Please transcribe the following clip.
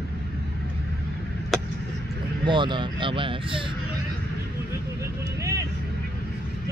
Bowler Awais.